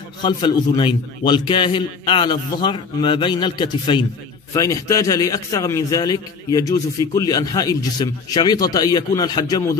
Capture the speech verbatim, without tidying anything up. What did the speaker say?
خلف الأذنين، والكاهل أعلى الظهر ما بين الكتفين. فإن احتاج لأكثر من ذلك يجوز في كل أنحاء الجسم، شريطة أن يكون الحجام.